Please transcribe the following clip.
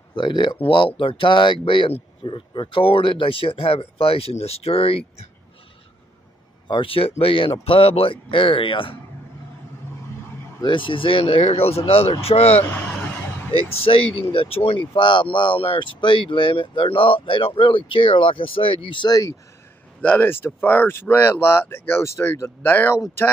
They didn't want their tag being recorded. They shouldn't have it facing the street or shouldn't be in a public area. This is in there. Here goes another truck exceeding the 25 mile an hour speed limit. They don't really care. Like I said, you see, that is the first red light that goes through the downtown.